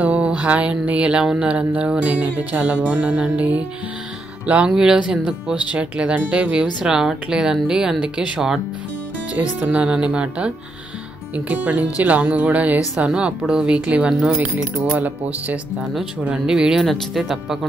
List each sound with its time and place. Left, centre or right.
0.0 s a sound: right
0.4 s music: right
4.6 s speech: centre
5.7 s music: right
6.6 s speech: centre
9.3 s music: right
11.3 s speech: right
13.5 s speech: centre
13.7 s speech: right
14.0 s music: right
16.4 s speech: centre
16.8 s speech: centre